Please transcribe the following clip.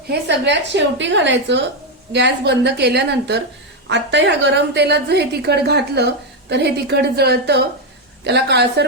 हे सगळ्यात शेवटी घालायचं गॅस बंद केल्यानंतर. आता ह्या गरम तेलात जर हे तिखट घातलं तर हे तिखट जळतं, त्याला काळसर.